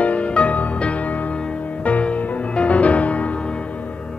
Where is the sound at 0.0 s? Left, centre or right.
Left.